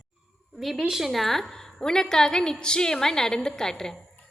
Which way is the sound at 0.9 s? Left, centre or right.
Centre.